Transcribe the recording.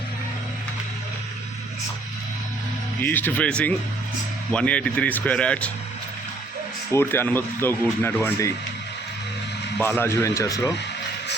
East facing 183 square yards, పూర్తి అనుమతితో కూడినటువంటి బాలాజీ వెంచర్స్లో.